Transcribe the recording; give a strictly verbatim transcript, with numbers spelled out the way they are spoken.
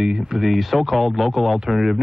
The, the so-called local alternative.